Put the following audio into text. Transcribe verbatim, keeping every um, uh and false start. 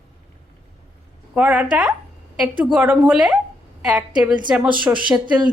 কড়াটা একটু গরম হলে এক টেবিল চামচ সর্ষের তেল।